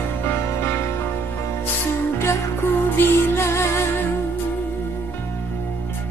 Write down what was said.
Sudah ku bilang.